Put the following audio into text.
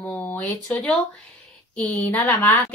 he hecho yo. Y nada más.